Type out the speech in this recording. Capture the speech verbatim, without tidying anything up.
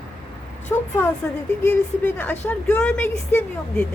Çok fazla dedi. Gerisi beni aşar. Görmek istemiyorum dedi.